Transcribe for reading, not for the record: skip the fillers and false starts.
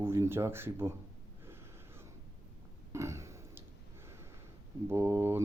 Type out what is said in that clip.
Був він тягший, бо.